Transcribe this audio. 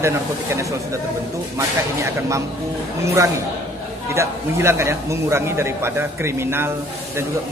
Badan Narkotika Nasional sudah terbentuk, maka ini akan mampu mengurangi, tidak menghilangkan ya, mengurangi daripada kriminal dan juga.